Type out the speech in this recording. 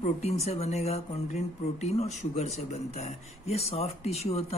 Protein से बनेगा, chondrin protein और शुगर से बनता है। ये सॉफ्ट टिश्यू होता है।